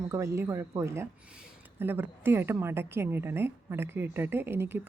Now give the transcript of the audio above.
നമുക്ക് വലിയ കുഴപ്പമില്ല. നല്ല വൃത്തിയായിട്ട് മടക്കി അങ്ങ് ഇടണേ. മടക്കി ഇട്ടിട്ട് എനിക്കിപ്പോൾ.